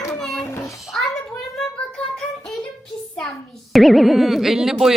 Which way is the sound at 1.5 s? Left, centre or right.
Centre.